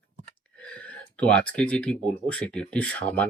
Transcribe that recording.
তো আজকে যেটি বলবো সেটি একটি সামান্য।